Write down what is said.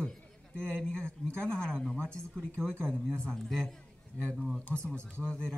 で、瓶原のまちづくり協議会の皆さんでコスモスを育てら